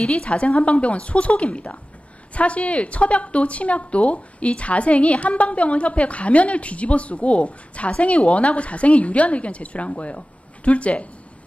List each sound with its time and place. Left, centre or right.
0.0 s a woman's voice: left